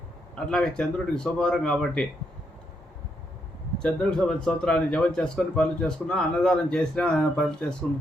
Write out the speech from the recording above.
అట్లాగే చంద్రుడికి సోమవారం కాబట్టి చంద్రుడికి సంబంధించిన స్తోత్రాన్ని జపం చేసుకొని పనులు చేసుకున్నా, అన్నదానం చేసినా పనులు చేసుకుని.